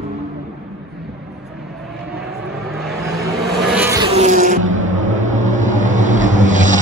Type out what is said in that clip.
(no speech)